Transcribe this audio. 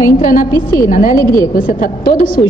Entra na piscina, né, Alegria? Que você tá todo sujo.